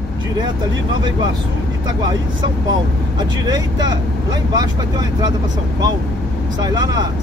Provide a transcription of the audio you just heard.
Direto ali, Nova Iguaçu, Itaguaí, São Paulo. À direita, lá embaixo, vai ter uma entrada para São Paulo. Sai lá na